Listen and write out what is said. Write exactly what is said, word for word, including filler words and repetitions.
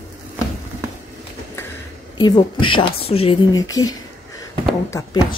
E vou puxar a sujeirinha aqui. Ó, o tapete.